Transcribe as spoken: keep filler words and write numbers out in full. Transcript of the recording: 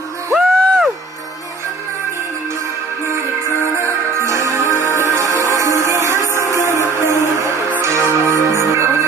Woo!